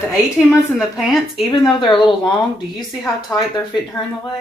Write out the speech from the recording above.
The 18 months in the pants, even though they're a little long, do you see how tight they're fitting her in the leg?